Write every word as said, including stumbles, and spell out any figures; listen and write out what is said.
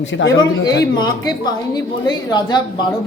এবং এই মাকে পায়নি বলেই রাজা বারো।